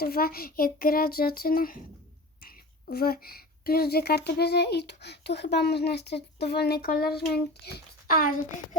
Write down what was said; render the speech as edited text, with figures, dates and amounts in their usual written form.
dwa, jak gracz zaczyna, plus dwie karty bierze i tu chyba można jeszcze dowolny kolor zmienić. A,